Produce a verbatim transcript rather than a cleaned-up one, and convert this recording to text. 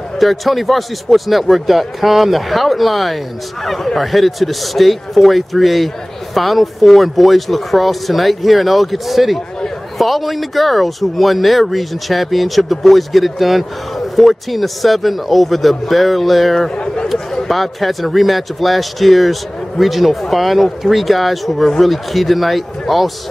Derek Tony, Varsity Sports Network dot com. The Howard Lions are headed to the state four A three A Final Four in boys lacrosse tonight here in Ellicott City. Following the girls who won their region championship, the boys get it done fourteen to seven over the Bellaire Bobcats in a rematch of last year's regional final. Three guys who were really key tonight, all